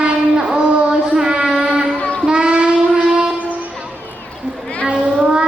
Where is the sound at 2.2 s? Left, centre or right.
Right.